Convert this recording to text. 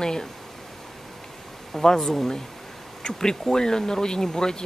Вазоны. Чё прикольно на родине Буратино.